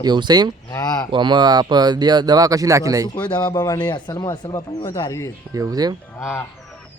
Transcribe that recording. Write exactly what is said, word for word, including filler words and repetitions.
એવું છે એમ? હા. આમાં આપણે દે- દવા કશું નાખી નહીં? કશું કોઈ દવા બવા નહીં, અસલમાં અસલ બપાયું હોય તો હારી. એવું છે એમ? હા.